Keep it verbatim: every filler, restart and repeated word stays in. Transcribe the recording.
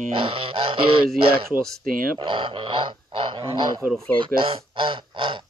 And here is the actual stamp. I don't know if it'll focus.